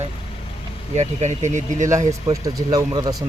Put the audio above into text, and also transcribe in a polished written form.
या ठिकाणी त्यांनी दिलेलं आहे स्पष्ट जिल्हा उमरदा.